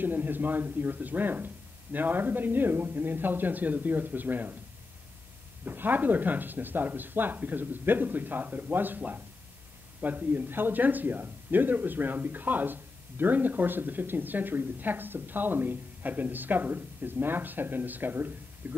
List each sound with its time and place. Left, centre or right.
0.0 s speech: right
5.7 s speech: right